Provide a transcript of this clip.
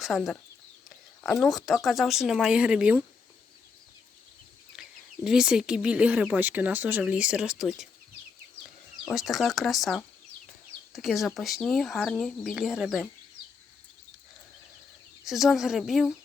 Олександр. А ну, хто казав, що немає грибів? Дивіться, які білі грибочки у нас уже в лісі ростуть. Ось така краса. Такі запашні, гарні білі гриби. Сезон грибів.